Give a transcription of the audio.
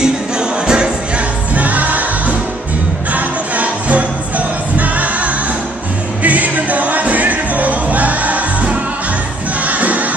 Even though it hurts me, I smile. I know God is working, so I smile. Even though I've been here for a while, I smile.